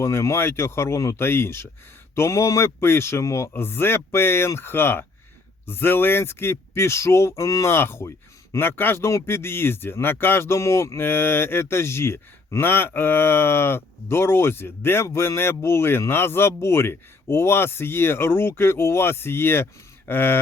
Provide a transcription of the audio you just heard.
Вони мають охорону та інше. Тому ми пишемо ЗПНХ. Зеленський пішов нахуй. На кожному під'їзді, на кожному етажі, на дорозі, де б ви не були, на заборі. У вас є руки, у вас є.